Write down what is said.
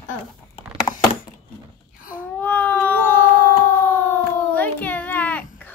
Oh. Whoa! Look at that.